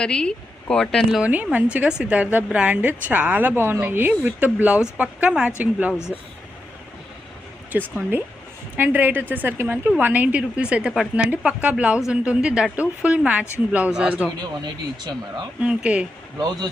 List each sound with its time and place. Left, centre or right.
0.0 s speech: centre
1.2 s a woman's voice: centre
6.1 s speech: centre
7.7 s a woman's voice: right
14.6 s speech: right
15.6 s a woman's voice: centre
16.4 s speech: right